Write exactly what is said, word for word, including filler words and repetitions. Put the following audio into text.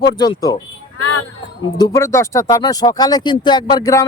পর্যন্ত? দুপুরে দশটা। তার মানে সকালে কিন্তু একবার গ্রাম।